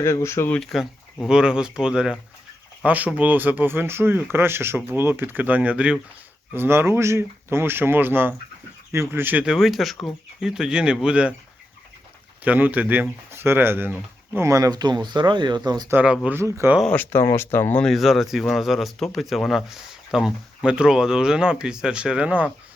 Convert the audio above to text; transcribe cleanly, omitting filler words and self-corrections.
Як у Шелудька, горе господаря. А щоб було все по феншую, краще, щоб було підкидання дрів знаружі, тому що можна і включити витяжку, і тоді не буде тягнути дим всередину. Ну, у мене в тому сараї, там стара буржуйка, аж там, аж там. Вона і вона зараз топиться, вона там метрова довжина, 50 ширина.